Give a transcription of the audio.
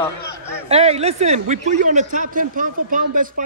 Hey, listen, we put you on the top 10 pound for pound best fighter.